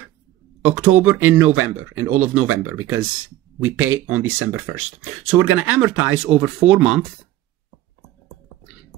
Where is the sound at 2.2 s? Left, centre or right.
Centre.